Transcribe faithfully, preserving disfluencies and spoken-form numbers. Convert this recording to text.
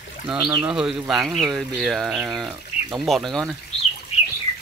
Nó nó nó hơi cái váng, hơi bị đóng bọt này các bác này.